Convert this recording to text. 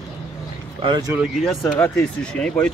برای جلوگیری از سرقت ایستوشیمی با.